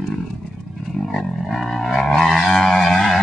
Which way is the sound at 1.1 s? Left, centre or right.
Centre.